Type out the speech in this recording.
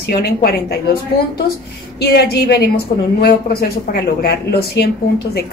En 42 puntos y de allí venimos con un nuevo proceso para lograr los 100 puntos de